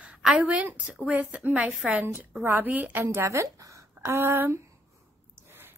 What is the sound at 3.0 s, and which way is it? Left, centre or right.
Speech, right.